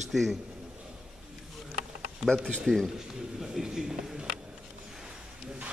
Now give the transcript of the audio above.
Battistini. Battistini.